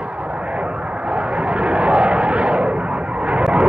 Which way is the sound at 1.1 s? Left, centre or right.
Right.